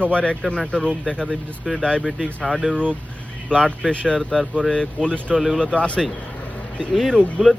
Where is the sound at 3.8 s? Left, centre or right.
Centre.